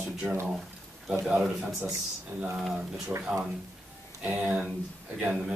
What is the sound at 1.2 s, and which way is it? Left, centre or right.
A man's voice, centre.